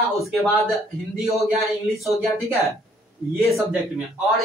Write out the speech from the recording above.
उसके बाद हिंदी हो गया, इंग्लिश हो गया, ठीक है, ये सब्जेक्ट में। और